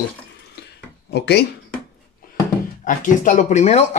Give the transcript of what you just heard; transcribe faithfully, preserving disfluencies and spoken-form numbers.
Ok. Aquí está lo primero.